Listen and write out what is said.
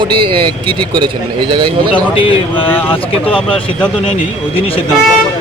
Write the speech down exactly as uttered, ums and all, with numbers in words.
মোটামুটি এ, কি ঠিক করেছেন, মানে এই জায়গায় হবে না? মোটামুটি আহ, আজকে তো আমরা সিদ্ধান্ত নিইনি, ওই দিনই সিদ্ধান্ত।